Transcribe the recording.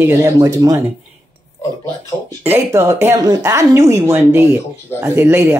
Nigga that much money. They thought, I knew he wasn't dead. I said, lady,